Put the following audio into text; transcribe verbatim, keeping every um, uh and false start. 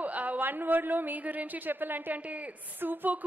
One వర్డ్లో మీ గురించి చెప్పాలంటే అంటే సూపర్.